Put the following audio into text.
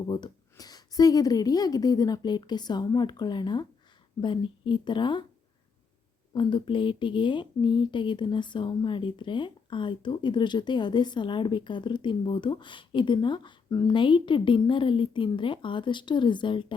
So ಈಗ ಇದು ರೆಡಿಯಾಗಿದೆ. ಇದನ್ನು ಪ್ಲೇಟ್ಗೆ ಸರ್ವ್ ಮಾಡ್ಕೊಳ್ಳೋಣ ಬನ್ನಿ. ಈ ಥರ ಒಂದು ಪ್ಲೇಟಿಗೆ ನೀಟಾಗಿ ಇದನ್ನು ಸರ್ವ್ ಮಾಡಿದರೆ ಆಯಿತು. ಇದ್ರ ಜೊತೆ ಯಾವುದೇ ಸಲಾಡ್ ಬೇಕಾದರೂ ತಿನ್ಬೋದು. ಇದನ್ನು ನೈಟ್ ಡಿನ್ನರಲ್ಲಿ ತಿಂದರೆ ಆದಷ್ಟು ರಿಸಲ್ಟ್.